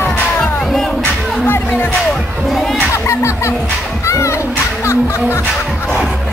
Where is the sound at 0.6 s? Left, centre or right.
Centre.